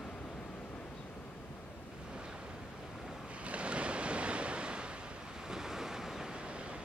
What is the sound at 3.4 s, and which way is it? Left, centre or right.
Waves, right.